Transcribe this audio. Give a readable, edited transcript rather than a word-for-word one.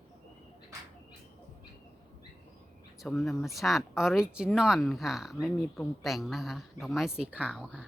ชมธรรมชาติ original ค่ะ ไม่มีปรุงแต่งนะคะ ดอกไม้สีขาวค่ะ